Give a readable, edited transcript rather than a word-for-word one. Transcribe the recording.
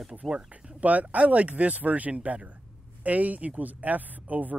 Of work. But I like this version better. A equals F over